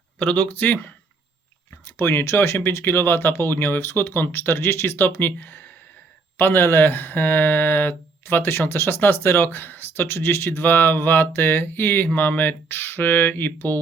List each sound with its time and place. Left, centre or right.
0.2 s speech: left
2.0 s speech: left
2.6 s speech: left